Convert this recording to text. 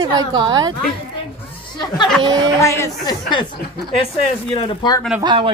I got It says, you know, Department of Highway.